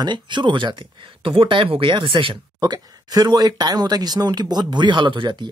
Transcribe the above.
आने शुरू हो जाते हैं, तो वो टाइम हो गया रिसेशन। ओके, फिर वो एक टाइम होता है कि जिसमें उनकी बहुत बुरी हालत हो जाती है।